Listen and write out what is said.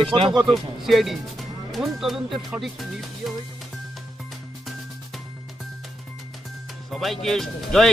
কত কত সিআইডি কোন তদন্তের সঠিক ইয়ে হয়েছে? সবাইকে জয়।